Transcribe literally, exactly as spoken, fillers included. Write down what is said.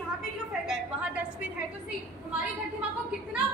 यहाँ पे क्यों फेंका है? वहाँ डस्टबिन है तो सही। हमारी धरती माँ को कितना।